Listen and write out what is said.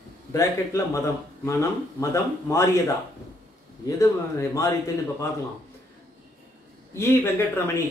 பிராக்கெட்ல மதம், மனம் மதம் மாறியதா, எது மாறிட்டுன்னு இப்ப பார்க்கலாம். இ வெங்கட்ரமணி.